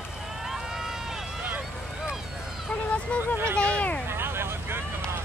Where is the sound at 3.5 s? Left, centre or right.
Centre.